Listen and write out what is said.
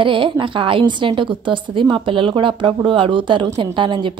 సరే, నాకు ఆ ఇన్సిడెంట్ గుర్తొస్తుంది. మా పిల్లలు కూడా అప్పుడప్పుడు అడుగుతారు తింటానని చెప్పి.